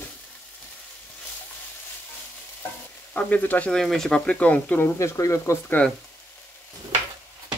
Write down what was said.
A w międzyczasie zajmiemy się papryką, którą również kroimy w kostkę.